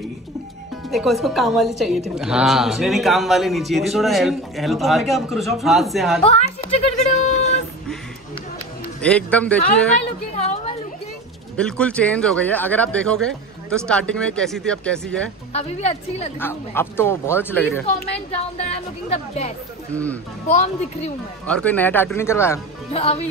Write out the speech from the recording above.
देखो इसको काम वाली चाहिए थी मतलब। हाँ। नहीं, काम वाली नहीं चाहिए थी, थोड़ा हेल्प हाथ से हाथ। एकदम देखिए बिल्कुल चेंज हो गई है। अगर आप देखोगे तो स्टार्टिंग में कैसी थी, अब कैसी है। अभी भी अच्छी लग रही हूँ मैं। अब तो बहुत अच्छी लग रही है। Comment down that I am looking the best. Bomb दिख रही हूँ मैं। और कोई नया टैटू नहीं करवाया? अभी।